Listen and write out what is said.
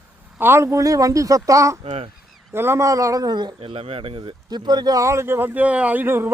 ஆள் கூலி, வண்டி சத்தம் எல்லாமே அதில் அடங்குது. எல்லாமே அடங்குது. டிப்பருக்கு ஆளுக்கு வந்து 500 ரூபா.